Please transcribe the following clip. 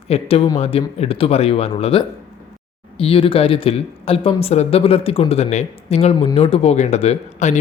ഏറ്റവും ആദ്യം എടുത്തു പറയുവാനുള്ളത്. ഈയൊരു കാര്യത്തിൽ അല്പം ശ്രദ്ധ പുലർത്തിക്കൊണ്ട് തന്നെ നിങ്ങൾ മുന്നോട്ടു പോകേണ്ടത്.